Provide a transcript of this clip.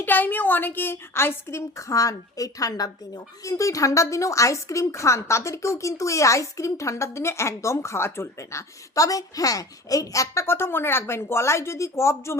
টাইমেও অনেকে আইসক্রিম খান এই ঠান্ডার দিনেও, কিন্তু এই ঠান্ডার দিনেও আইসক্রিম খান, তাদেরকেও কিন্তু এই আইসক্রিম ঠান্ডার দিনে একদম খাওয়া চলবে না। তবে হ্যাঁ, এই একটা কথা মনে রাখবেন, গলায় যদি কফ জমে